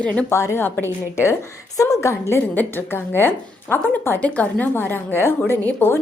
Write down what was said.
பாரு அப்படின்னுட்டு சமகாண்டில் இருந்துட்டு இருக்காங்க. அவனை பார்த்து கருணா வராங்க. உடனே.